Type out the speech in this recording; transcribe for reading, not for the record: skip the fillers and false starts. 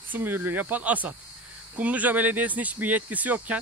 Su Müdürlüğü'nü yapan ASAT. Kumluca Belediyesi'nin hiçbir yetkisi yokken.